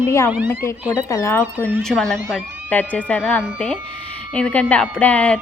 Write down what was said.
ఆ ఉన్న కేక్ కూడా తలా కొంచెం అలా టచ్ చేశారు అంతే. ఎందుకంటే అప్పుడే.